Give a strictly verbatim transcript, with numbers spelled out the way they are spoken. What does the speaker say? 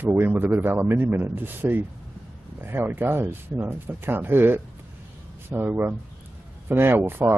In with a bit of aluminium in it and just see how it goes. You know, it can't hurt. So um, for now we'll fire.